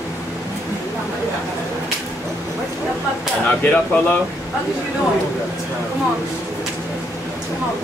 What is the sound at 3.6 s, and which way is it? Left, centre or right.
Speech, left.